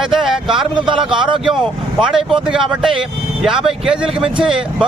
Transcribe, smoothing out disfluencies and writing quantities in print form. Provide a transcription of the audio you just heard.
అయితే కార్మికుల తాలూకు ఆరోగ్యం పాడైపోద్ది కాబట్టి 50 కేజీలకు మించి.